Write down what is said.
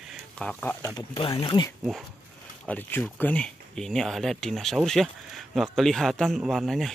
Kakak dapat banyak nih. Ada juga nih. Ini ada dinosaurus ya. Nggak kelihatan warnanya.